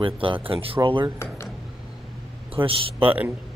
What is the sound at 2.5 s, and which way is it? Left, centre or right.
Speech, right.